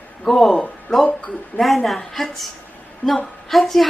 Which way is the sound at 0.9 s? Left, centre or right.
Left.